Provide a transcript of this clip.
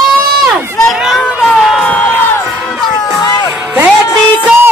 ¡Técnico!